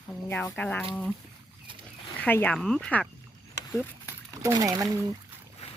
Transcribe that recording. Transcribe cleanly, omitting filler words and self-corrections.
ของยาวกำลัง ขยำผัก ปึ๊บ ตรงไหนมัน